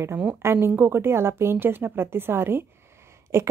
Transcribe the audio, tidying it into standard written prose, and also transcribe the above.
And ఇంకొకటి, అలా paint చేసిన ప్రతిసారి.